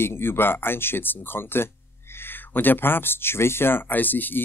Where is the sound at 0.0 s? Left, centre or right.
Left.